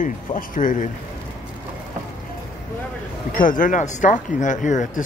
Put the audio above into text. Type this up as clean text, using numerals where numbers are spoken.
Frustrated because they're not stocking that here at this.